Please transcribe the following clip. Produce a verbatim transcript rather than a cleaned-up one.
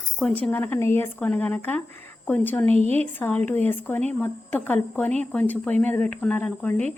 కొంచెం కనుక నెయ్యి వేసుకొని కనుక కొంచెం నెయ్యి సాల్ట్ వేసుకొని మొత్తం కలుపుకొని కొంచెం పొయ్యి మీద పెట్టుకున్నారనుకోండి.